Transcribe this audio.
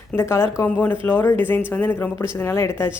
இந்த colour combo, அந்த floral designs வந்து எனக்கு ரொம்ப பிடிச்சதுனால எடுத்தாச்சு.